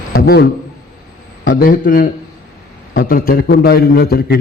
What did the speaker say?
അപ്പോൾ അദ്ദേഹത്തിന് അത്ര തിരക്കുണ്ടായിരുന്നില്ല.